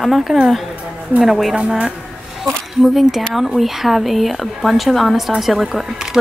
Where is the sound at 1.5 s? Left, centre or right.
Centre.